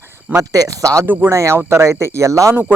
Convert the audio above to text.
ಮತ್ತು ಸಾಧು ಗುಣ ಯಾವ ಥರ ಐತೆ ಎಲ್ಲನೂ ಕೂಡ.